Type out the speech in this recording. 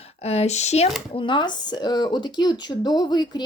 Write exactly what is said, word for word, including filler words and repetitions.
Е, Ще у нас е, отакий от чудовий крем.